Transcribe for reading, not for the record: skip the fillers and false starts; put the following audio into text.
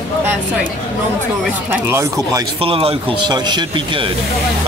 Sorry, non-tourist place. Local place, full of locals, so it should be good.